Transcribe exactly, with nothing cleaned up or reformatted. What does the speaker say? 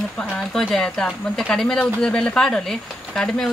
ತೋಜಾಯತ. ಮತ್ತೆ ಕಡಿಮೆ ಉದ್ದದ ಬೆಲ್ಲ ಪಾಡೊಲಿ ಕಡಿಮೆ.